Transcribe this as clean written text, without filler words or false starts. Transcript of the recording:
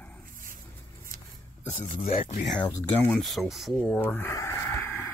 This is exactly how it's going so far.